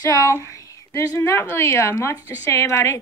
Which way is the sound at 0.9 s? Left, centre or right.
Left.